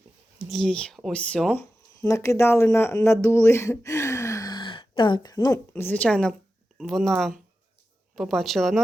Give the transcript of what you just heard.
Їй ось накидали, надули. Так, ну, звичайно, вона побачила.